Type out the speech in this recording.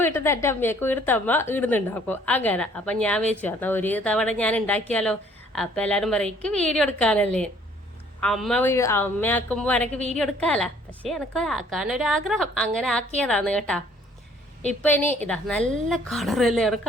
വീട്ടിൽ എന്റെ അമ്മയൊക്കെ ഇവിടുത്തെ അമ്മ ഇടുന്നുണ്ടാക്കും അങ്ങനെ. അപ്പം ഞാൻ വെച്ചു എന്നാൽ ഒരു തവണ ഞാൻ ഉണ്ടാക്കിയാലോ. അപ്പം എല്ലാവരും പറയും എനിക്ക് വീഡിയോ എടുക്കാനല്ലേ, അമ്മയാക്കുമ്പോൾ എനിക്ക് വീഡിയോ എടുക്കാമല്ലോ. പക്ഷേ എനിക്ക് ആക്കാനൊരാഗ്രഹം, അങ്ങനെ ആക്കിയതാണ് കേട്ടാ. ഇപ്പം ഇനി ഇതാ നല്ല കളറല്ലേ, എനിക്ക്.